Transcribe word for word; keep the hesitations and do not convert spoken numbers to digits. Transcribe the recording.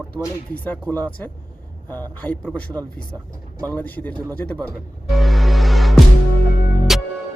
বর্তমানে ভিসা খোলা আছে, high professional visa বাংলাদেশিদের জন্য যেতে পারবেন।